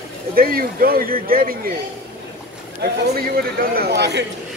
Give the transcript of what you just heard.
There you go, you're getting it. If only you would have done that.